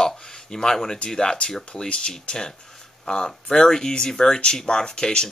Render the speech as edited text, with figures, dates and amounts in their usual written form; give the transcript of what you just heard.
You might want to do that to your Police G10. Very easy, very cheap modification.